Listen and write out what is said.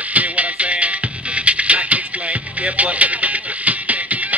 Hear what I'm saying? Not explain. Yeah, but.